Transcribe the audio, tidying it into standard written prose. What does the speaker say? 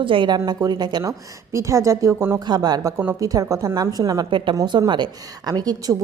যাই রান্না করি না কেন, পিঠা জাতীয় কোনো খাবার বা কোনো পিঠার কথা নাম শুনলে আমার পেটটা মোচড় মারে, আমি কিচ্ছু।